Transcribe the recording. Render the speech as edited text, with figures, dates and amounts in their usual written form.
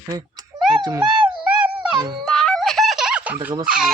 Hey, चुमू. आता का बस.